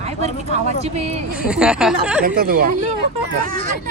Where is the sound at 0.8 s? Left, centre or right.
Right.